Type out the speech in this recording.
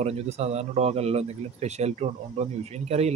പറഞ്ഞു, ഇത് സാധാരണ ഡോഗല്ലല്ലോ, എന്തെങ്കിലും സ്പെഷ്യാലിറ്റി ഉണ്ടോ എന്ന് ചോദിച്ചു. എനിക്കറിയില്ല.